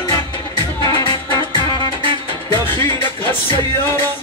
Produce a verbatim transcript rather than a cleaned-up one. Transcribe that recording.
دخيلك هالسيارة.